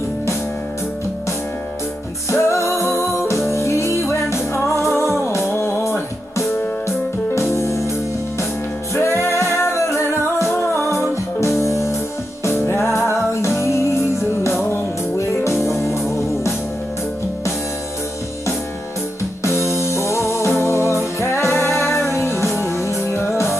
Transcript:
And so he went on, traveling on. Now he's a long way from home. Oh, I'm carrying a